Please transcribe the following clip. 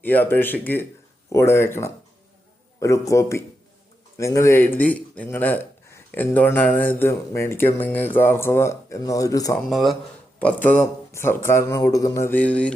ഈ അപേക്ഷയ്ക്ക് കൂടെ വെക്കണം. ഒരു കോപ്പി നിങ്ങൾ എഴുതി നിങ്ങളുടെ എന്തുകൊണ്ടാണ് ഇത് മേടിക്കാൻ നിങ്ങൾക്ക് അർഹത എന്നൊരു സമ്മത പത്രം സർക്കാരിന് കൊടുക്കുന്ന രീതിയിൽ.